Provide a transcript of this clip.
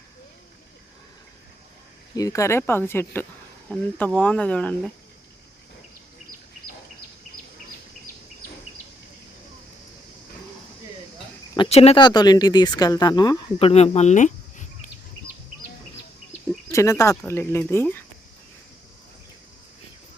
ఇది కరేపాకు చెట్టు, ఎంత బాగుందో చూడండి. మా చిన్న తాతోళ్ళ ఇంటికి తీసుకెళ్తాను ఇప్పుడు మిమ్మల్ని. చిన్న తాతోళ్ళ ఇల్లు ఇది.